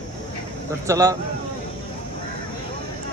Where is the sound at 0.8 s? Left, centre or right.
Centre.